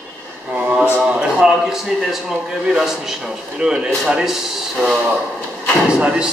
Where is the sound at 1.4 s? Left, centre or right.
Centre.